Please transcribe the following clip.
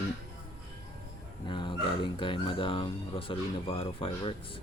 Na galing kay Madam Rosalie Navarro Fireworks.